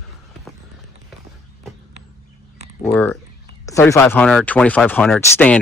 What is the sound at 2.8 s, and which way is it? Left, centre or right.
Speech, centre.